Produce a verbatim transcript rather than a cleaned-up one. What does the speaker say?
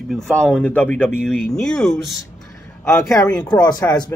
You've been following the W W E news, uh, Karrion Kross has been